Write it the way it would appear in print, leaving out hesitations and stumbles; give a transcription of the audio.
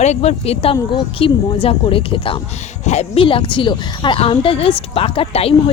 একবার পেতাম গো, কি মজা করে খেতাম, হ্যাভি লাগছিল। আর আমটা জাস্ট পাকার টাইম।